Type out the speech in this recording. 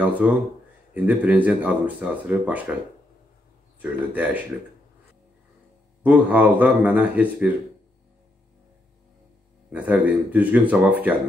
Yazın, indi prezident administratoru başqa cürdür, dəyişilib. Bu halda mənə heç bir, nətər deyim, düzgün cavab gəlmədi.